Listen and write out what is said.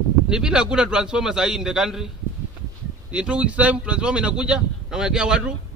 Ni vile hakuna transformer sahi in the country. In 2 weeks time transformer inakuja, nawekea watu.